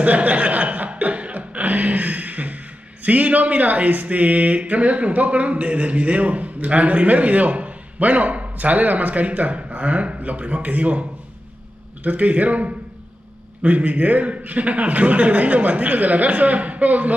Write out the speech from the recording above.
Sí, no, mira, ¿qué me habías preguntado, perdón? Del video. Al primer video. Bueno, sale la mascarita. Ajá, lo primero que digo, ¿ustedes qué dijeron? Luis Miguel, Cruz Treviño Martínez de la Garza. No, no.